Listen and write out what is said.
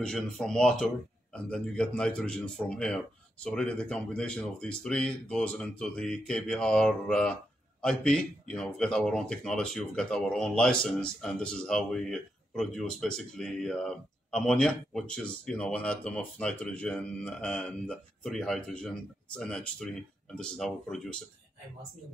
From water, and then you get nitrogen from air. So really the combination of these three goes into the KBR IP. You know, we've got our own technology, we've got our own license, and this is how we produce basically ammonia, which is, you know, one atom of nitrogen and three hydrogen. It's NH3, and this is how we produce it.